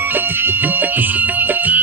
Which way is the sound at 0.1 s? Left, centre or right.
Right.